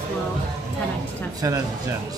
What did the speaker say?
World. 10 out of 10. 10 out of 10.